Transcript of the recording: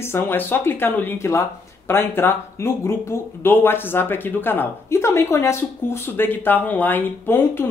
É só clicar no link lá para entrar no grupo do WhatsApp aqui do canal. E também conhece o curso de guitarra online.net.